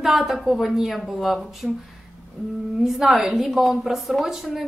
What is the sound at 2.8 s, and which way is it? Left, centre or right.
Speech, centre.